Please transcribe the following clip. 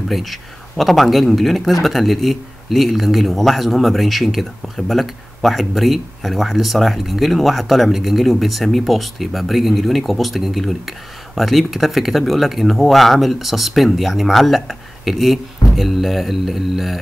Branch. وطبعا ganglionic نسبه للايه؟ لل ganglion. ولاحظ ان هما branch ين كده، واخد بالك؟ واحد pre يعني واحد لسه رايح لل ganglion، وواحد طالع من ال ganglion بنسميه post، يبقى preganglionic و postganglionic. وهتلاقيه في الكتاب بيقول لك ان هو عامل suspend، يعني معلق الايه؟